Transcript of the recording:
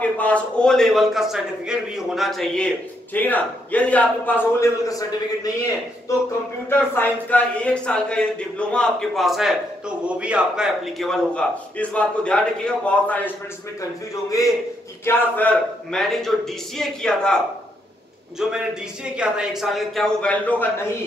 पास O level का certificate भी होना चाहिए, ठीक है ना। यदि आपके पास ओ लेवल का सर्टिफिकेट नहीं है तो कंप्यूटर साइंस का एक साल का यदि डिप्लोमा आपके पास है तो वो भी आपका एप्लीकेबल होगा। इस बात को ध्यान रखिएगा। बहुत सारे स्टूडेंट्स में कंफ्यूज होंगे कि क्या सर मैंने जो डीसीए किया था, जो मैंने डीसीए किया था एक साल का, क्या वो वैलिड होगा? नहीं।